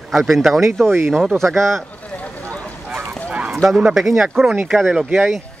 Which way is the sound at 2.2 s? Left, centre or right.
Left.